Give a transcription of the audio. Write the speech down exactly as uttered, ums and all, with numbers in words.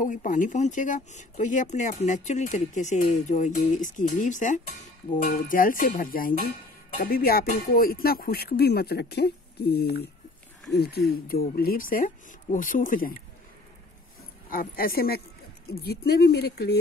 होगी, पानी पहुंचेगा, तो ये अपने आप नेचुरली तरीके से जो ये इसकी लीव्स हैं वो जेल से भर जाएंगी। कभी भी आप इनको इतना खुश्क भी मत रखें कि इनकी जो लीव्स है वो सूख जाएं। अब ऐसे मैं जितने भी मेरे क्ले।